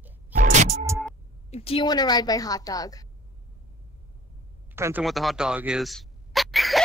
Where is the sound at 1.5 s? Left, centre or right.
Left.